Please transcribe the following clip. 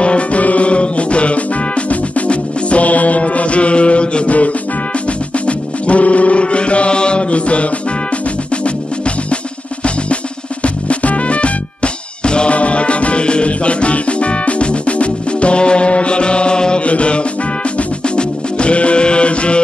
Un peu mon cœur, sans toi je ne peux trouver l'âme sœur. La gare est active, tant à la raideur, et je